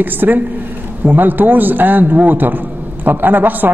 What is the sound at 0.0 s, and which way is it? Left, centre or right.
A man's voice, right.